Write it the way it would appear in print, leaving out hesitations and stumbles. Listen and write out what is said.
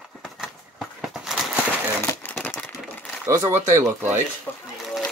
And those are what they look like.